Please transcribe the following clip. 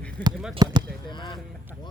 อย่ามาถอนหายใจใส่มัน